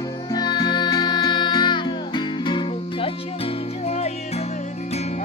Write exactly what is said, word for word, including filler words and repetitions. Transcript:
Bu kaçıncı ayrılık?